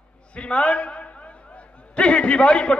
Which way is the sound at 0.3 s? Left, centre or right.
Left.